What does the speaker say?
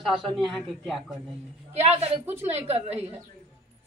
प्रशासन यहाँ के क्या कर रही है? क्या करे, कुछ नहीं कर रही है।